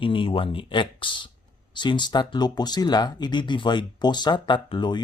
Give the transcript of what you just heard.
Iniwan ni X. Since tatlo po sila, i-divide po sa tatlo.